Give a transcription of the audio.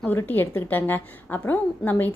உருட்டி எடுத்துக்கிட்டேங்க. அப்புறம் நம்ம.